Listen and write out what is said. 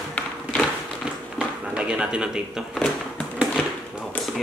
Lalagyan natin ng tape to. Wow, sige.